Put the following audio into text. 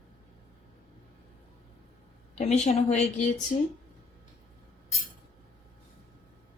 এটা মেশানো হয়ে গিয়েছে।